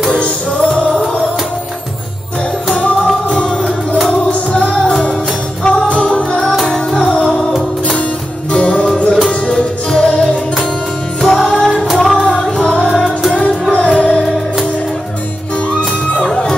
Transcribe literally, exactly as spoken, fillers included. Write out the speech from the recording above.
Her song and hold her closer all night long. Love to take flight one hundred ways. All right.